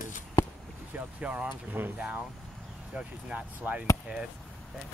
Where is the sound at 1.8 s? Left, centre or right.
Right.